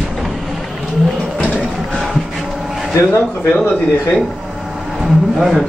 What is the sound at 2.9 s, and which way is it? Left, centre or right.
Speech, left.